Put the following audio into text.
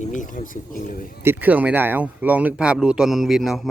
มีความสุขจริงเลย ติดเครื่องไม่ได้ เอ้า ลองนึกภาพดูตอนมันวินเอา